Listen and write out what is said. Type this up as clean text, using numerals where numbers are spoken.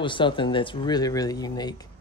Was something that's really, really unique.